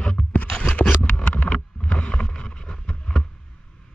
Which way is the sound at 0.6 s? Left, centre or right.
Left.